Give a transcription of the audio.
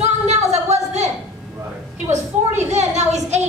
Strong now as I was then. Right. He was 40 then, now he's 80.